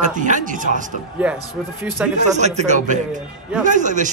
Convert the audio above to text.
At the end, you tossed them. Yes, with a few seconds left. You guys like to go big. Yep. You guys like the